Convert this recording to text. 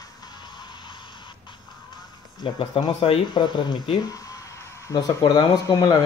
Le aplastamos ahí para transmitir. Nos acordamos cómo la